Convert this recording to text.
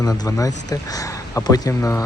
На 12, а потім на.